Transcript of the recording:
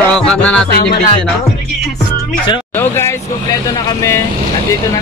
So, cut na natin yung video, no? So guys, kompleto na kami. Andito na.